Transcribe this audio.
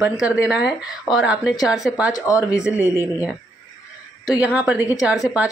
बंद कर देना है और आपने 4 से 5 और विजिल ले लेनी है। तो यहाँ पर देखिए 4 से 5।